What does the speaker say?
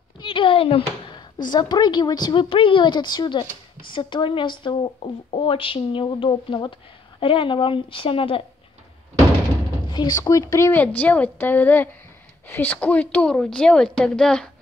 Реально, запрыгивать, выпрыгивать отсюда, с этого места очень неудобно. Вот реально вам все надо физкульт-привет делать, тогда физкультуру делать, тогда.